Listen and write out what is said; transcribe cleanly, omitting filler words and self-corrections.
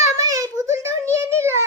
আমার এই পুতুলটাও নিয়ে নিল।